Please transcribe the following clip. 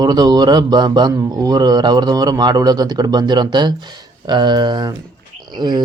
ಊರ ಬಂದ್ ಊರು ಅವ್ರದ್ದು ಊರು ಮಾಡಿ ಉಳಕಂತ ಈ ಕಡೆ ಬಂದಿರಂತ.